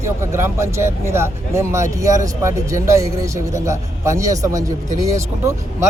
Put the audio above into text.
ఒక్క గ్రామ పంచాయత్ మీద మేము మా టీఆర్ఎస్ పార్టీ జెండా ఎగరేసే విధంగా పనిచేస్తామని చెప్పి తెలియజేసుకుంటూ.